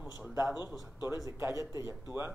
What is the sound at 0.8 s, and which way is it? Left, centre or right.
Speech, right.